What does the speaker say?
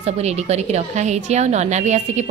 ସବୁ ରେଡ଼ି କରିକି ରଖା ହେଇଛି। ଆଉ ନନା ବି ଆସିକି।